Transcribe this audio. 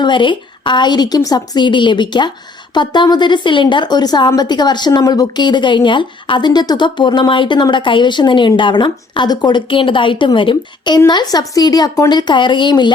വരെ ആയിരിക്കും സബ്സിഡി ലഭിക്കുക. പത്താമതൊരു സിലിണ്ടർ ഒരു സാമ്പത്തിക വർഷം നമ്മൾ ബുക്ക് ചെയ്ത് കഴിഞ്ഞാൽ അതിന്റെ തുക പൂർണ്ണമായിട്ട് നമ്മുടെ കൈവശം തന്നെ ഉണ്ടാവണം. അത് കൊടുക്കേണ്ടതായിട്ടും വരും. എന്നാൽ സബ്സിഡി അക്കൗണ്ടിൽ കയറുകയുമില്ല.